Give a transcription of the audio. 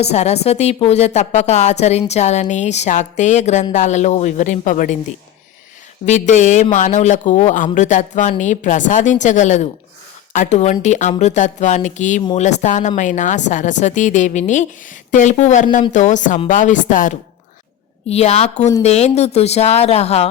సరస్వతీ పూజ తప్పక ఆచరించాలని శాక్తేయ గ్రంథాలలో వివరింపబడింది. విద్యయే మానవులకు అమృతత్వాన్ని ప్రసాదించగలదు. అటువంటి అమృతత్వానికి మూలస్థానమైన సరస్వతీదేవిని తెలుపు వర్ణంతో సంభావిస్తారు. యా కుందేందు తుషారహ.